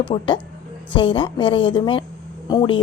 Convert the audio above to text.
போட்டு செய்கிறேன். வேறு எதுவுமே மூடி.